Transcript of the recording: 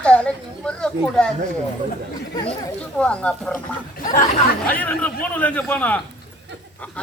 தலை நிமிர கூடாது, நிறுத்துவாங்க அப்புறமா. ஐயர் என்ற போனூல் எங்க போனா?